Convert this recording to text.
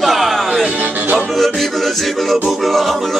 Hubbla beebla zibla boobla humbla.